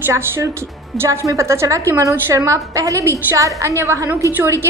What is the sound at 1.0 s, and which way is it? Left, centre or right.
A woman's voice, right.